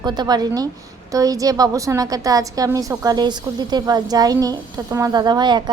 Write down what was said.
করতে পারিনি। তো এই যে বাবুসোনাকে তো আজকে আমি সকালে স্কুল দিতে যাইনি, তো তোমার দাদাভাই একা।